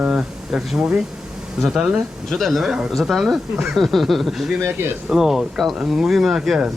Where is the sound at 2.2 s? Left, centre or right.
Centre.